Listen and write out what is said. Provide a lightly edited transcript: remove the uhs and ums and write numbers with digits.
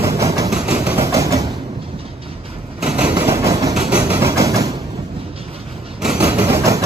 (no speech)